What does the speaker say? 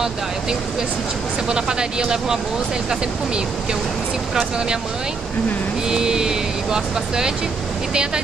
Eu tenho esse tipo, se eu vou na padaria, eu levo uma bolsa, ele tá sempre comigo, porque eu me sinto próxima da minha mãe e gosto bastante. E tem a